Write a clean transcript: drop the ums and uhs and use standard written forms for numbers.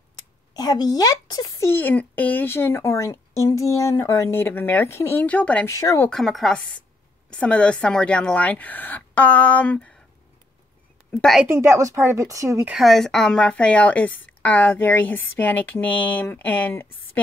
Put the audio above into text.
Have yet to see an Asian or an Indian or a Native American angel, but I'm sure we'll come across some of those somewhere down the line. But I think that was part of it too, because Raphael is a very Hispanic name, and